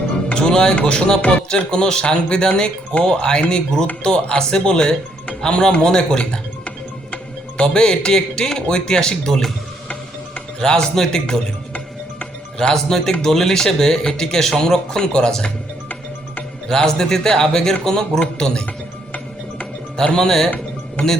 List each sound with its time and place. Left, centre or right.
0.3 s speech: left
10.6 s speech: left
12.5 s speech: centre
16.6 s speech: centre
20.1 s speech: centre